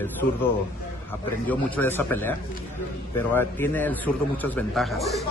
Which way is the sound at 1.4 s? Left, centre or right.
Centre.